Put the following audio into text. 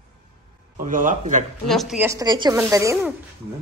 Он взял лапки так. Леш, ты ешь третью мандарину? Да.